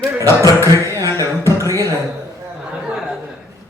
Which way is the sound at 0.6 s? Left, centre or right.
Right.